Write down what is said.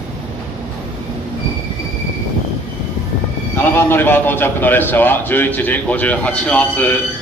7番乗り場到着の列車は11時58分発。